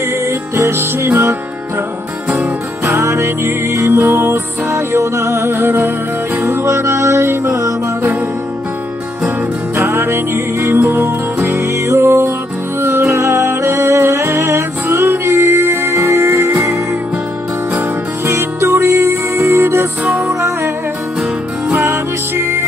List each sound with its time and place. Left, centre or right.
0.3 s music: right
2.8 s music: right
6.6 s music: right
9.8 s music: right
18.2 s music: right
21.9 s music: right